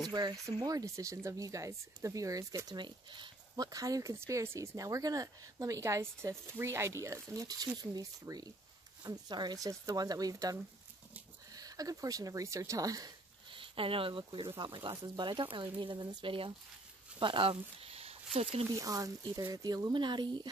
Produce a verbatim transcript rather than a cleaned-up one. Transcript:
Where some more decisions of you guys, the viewers, get to make. What kind of conspiracies? Now we're gonna limit you guys to three ideas, and you have to choose from these three. I'm sorry, it's just the ones that we've done a good portion of research on. And I know I look weird without my glasses, but I don't really need them in this video. But, um, so it's gonna be on either the Illuminati,